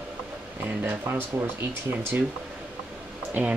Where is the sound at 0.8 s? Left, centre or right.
Right.